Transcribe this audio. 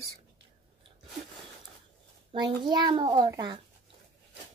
Mangiamo ora.